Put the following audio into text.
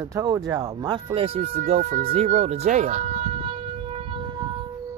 I told y'all, my flesh used to go from zero to jail.